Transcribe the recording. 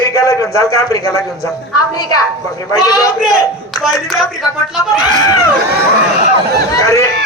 अमेरिकाला घेऊन जाल का आफ्रिकाला घेऊन जाल? आफ्रिका. बापरे, बाई. बापरे, पहिली बी आफ्रिका पटला बरं. का रे?